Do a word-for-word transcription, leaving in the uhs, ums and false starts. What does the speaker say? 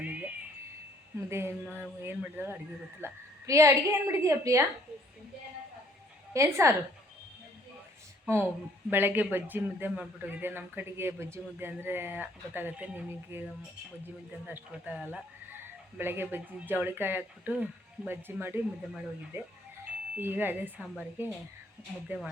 ಮನೆಗೆ. ಮುದ್ದೆ ಏನು ಏನು ಮಾಡಿದಾಗ ಅಡುಗೆ ಗೊತ್ತಿಲ್ಲ. ಪ್ರಿಯಾ, ಅಡುಗೆ ಏನು ಮಾಡಿದೀಯಾ ಪ್ರಿಯಾ? ಏನು ಸಾರು? ಹ್ಞೂ, ಬೆಳಗ್ಗೆ ಬಜ್ಜಿ ಮುದ್ದೆ ಮಾಡಿಬಿಟ್ಟು ಹೋಗಿದ್ದೆ. ನಮ್ಮ ಕಡೆಗೆ ಬಜ್ಜಿ ಮುದ್ದೆ ಅಂದರೆ ಗೊತ್ತಾಗುತ್ತೆ, ನಿಮಗೆ ಬಜ್ಜಿ ಮುದ್ದೆ ಅಂದರೆ ಅಷ್ಟು ಗೊತ್ತಾಗಲ್ಲ. ಬೆಳಗ್ಗೆ ಬಜ್ಜಿ ಜವಳಿಕಾಯಿ ಹಾಕ್ಬಿಟ್ಟು ಬಜ್ಜಿ ಮಾಡಿ ಮುದ್ದೆ ಮಾಡಿ ಹೋಗಿದ್ದೆ. ಈಗ ಅದೇ ಸಾಂಬಾರಿಗೆ ಮುದ್ದೆ.